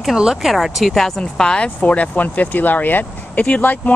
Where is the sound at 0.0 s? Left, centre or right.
Centre.